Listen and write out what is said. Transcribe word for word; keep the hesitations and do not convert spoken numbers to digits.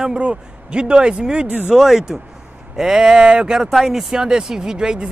De dois mil e dezoito. É, eu quero estar iniciando esse vídeo aí.